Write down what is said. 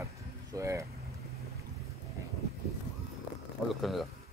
Så är. Och.